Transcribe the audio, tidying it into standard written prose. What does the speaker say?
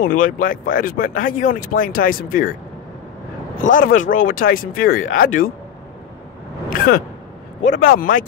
Only like black fighters, but how you going to explain Tyson Fury? A lot of us roll with Tyson Fury. I do. What about Mike